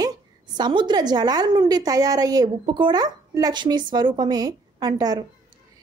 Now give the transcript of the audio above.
సముద్ర జలాల నుండి తయారయ్యే ఉప్పు కూడా లక్ష్మీ స్వరూపమే అంటారు.